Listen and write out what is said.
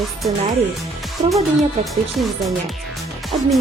Сценаріїв, проведення практичних занять.